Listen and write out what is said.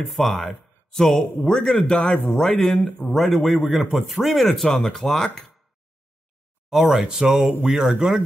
5. So we're going to dive right in right away. We're going to put 3 minutes on the clock. All right, so we are going to